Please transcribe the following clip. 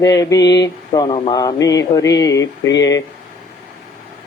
দেবী প্রণমামি হরিপ্রিয়ে।